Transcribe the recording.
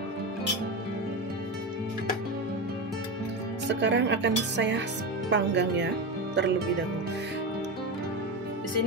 Sekarang akan saya panggang ya terlebih dahulu. Di sini.